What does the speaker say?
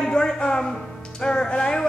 At